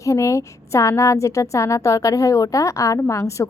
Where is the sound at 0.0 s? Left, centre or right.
Left.